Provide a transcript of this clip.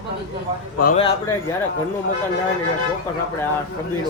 હવે આપણે જ્યારે ઘરનું મકાન થાય ને ત્યારે ચોક્કસ આપણે આ સબીનું.